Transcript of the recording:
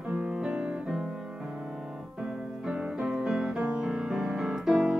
(no speech)